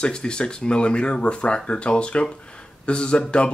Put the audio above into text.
66mm refractor telescope. This is a